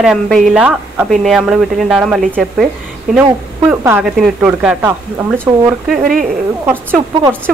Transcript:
രമ്പയില, പിന്നെ നമ്മൾ വീട്ടിലുണ്ടാകുന്ന മല്ലിച്ചപ്പ്, പിന്നെ ഉപ്പ് പാകത്തിന് ഇട്ട് കൊടുക്കുക കേട്ടോ. നമ്മൾ ചോർക്ക് ഒരു കുറച്ച് ഉപ്പ് കുറച്ച്.